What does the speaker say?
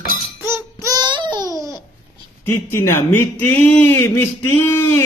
তিতি না, মিষ্টি মিষ্টি।